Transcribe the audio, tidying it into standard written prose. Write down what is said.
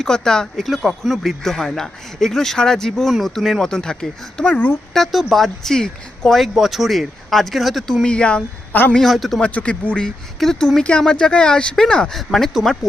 কথা এগুলো কখনো বৃদ্ধ হয় না, এগুলো সারা জীবন নতুনের মতন থাকে। তোমার রূপটা তো বাহ্যিক, কয়েক বছরের। আজকের হয়তো তুমি ইয়াং, আমি হয়তো তোমার চোখে বুড়ি, কিন্তু তুমি কি আমার জায়গায় আসবে না? মানে তোমার।